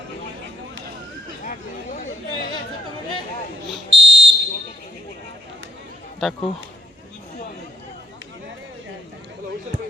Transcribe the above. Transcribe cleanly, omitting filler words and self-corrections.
দেখো।